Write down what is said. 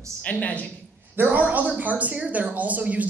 And magic. There are other parts here that are also used.